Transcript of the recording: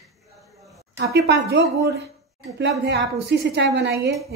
आपके पास जो गुड़ उपलब्ध है आप उसी से चाय बनाइए।